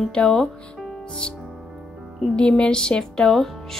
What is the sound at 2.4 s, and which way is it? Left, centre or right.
Speech, centre.